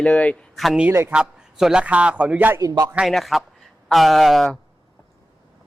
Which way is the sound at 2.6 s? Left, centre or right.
Right.